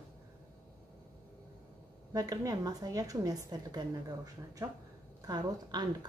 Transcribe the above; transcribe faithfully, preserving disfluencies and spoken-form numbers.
በቅድሚያ የማሳያችሁ የሚያስፈልገን ነገሮች ናቸው። ካሮት አንድ።